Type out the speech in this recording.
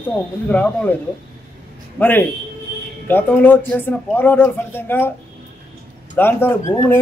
ముందుకు రావడం లేదు. మరి గతంలో చేసిన పోరాటాల ఫలితంగా దాని తర్వాత భూములు.